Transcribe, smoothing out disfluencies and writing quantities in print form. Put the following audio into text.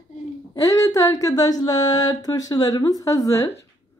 Evet arkadaşlar, turşularımız hazır.